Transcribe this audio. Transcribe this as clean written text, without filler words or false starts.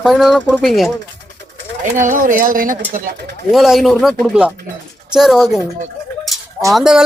ஃபைனலாக கொடுப்பீங்க? ஃபைனல்னா ஒரு 7.5னா கொடுத்துடலாம். 7,500னா கொடுக்கலாம். சரி, ஓகேங்க. அந்த.